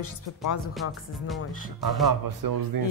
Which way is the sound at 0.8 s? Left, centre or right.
Left.